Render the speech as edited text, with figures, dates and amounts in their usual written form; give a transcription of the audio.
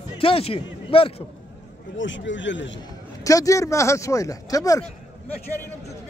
تاجي مالكم؟ واش تدير معها سويله تبارك. ما شارينا.